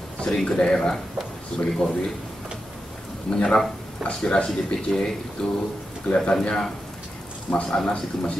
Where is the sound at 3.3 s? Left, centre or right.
Centre.